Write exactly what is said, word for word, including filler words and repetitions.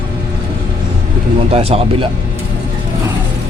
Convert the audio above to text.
Dito naman tayo sa kabila.